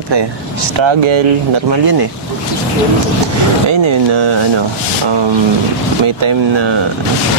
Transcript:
Struggle, normal yun eh. Ayun yun na ano, may time na.